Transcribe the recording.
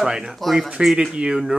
Right now. We've treated you.